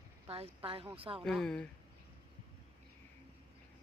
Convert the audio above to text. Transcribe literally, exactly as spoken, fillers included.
ปลายปลายห้องเศร้า อื เนาะ ม